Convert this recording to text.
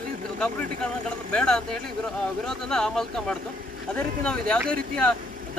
ಕಾಂಕ್ರೀಟೀಕರಣಗಳನ್ನು ಬೇಡ ಅಂತ ಹೇಳಿ ವಿರೋಧನ ಆ ಮೂಲಕ ಮಾಡ್ತು. ಅದೇ ರೀತಿ ನಾವು ಇದು ಯಾವುದೇ ರೀತಿಯ.